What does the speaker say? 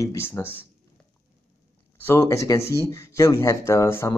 Business. So as you can see, here we have the summary.